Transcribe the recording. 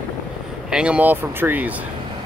Hang them all from trees.